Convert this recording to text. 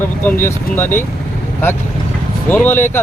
ప్రభుత్వం చేస్తుందని ఓర్వలేక.